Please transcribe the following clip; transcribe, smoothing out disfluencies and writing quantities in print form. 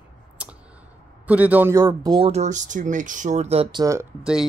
Put it on your borders to make sure that they